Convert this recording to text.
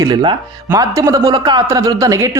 ಇರಲಿಲ್ಲ. ಮಾಧ್ಯಮದ ಮೂಲಕ ಆತನ ವಿರುದ್ಧ ನೆಗೆಟಿವ್.